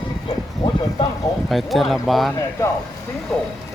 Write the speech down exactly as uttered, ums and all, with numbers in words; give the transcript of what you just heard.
ไปแต่ละบ้าน